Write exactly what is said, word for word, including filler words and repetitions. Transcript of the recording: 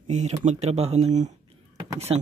Mahirap magtrabaho ng isang